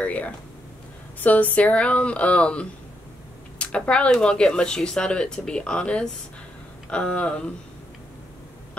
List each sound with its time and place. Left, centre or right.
0.0 s speech: centre